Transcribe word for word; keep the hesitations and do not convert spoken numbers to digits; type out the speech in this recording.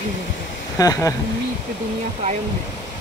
उम्मीद पे दुनिया कायम है।